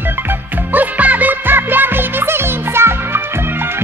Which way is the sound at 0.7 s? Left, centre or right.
Right.